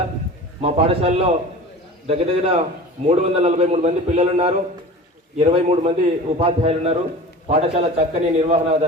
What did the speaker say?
మా పాఠశాలలో దగ్గర దగ్గర 343 మంది పిల్లలు ఉన్నారు, 23 మంది ఉపాధ్యాయులు ఉన్నారు. పాఠశాల చక్కని నిర్వహణ.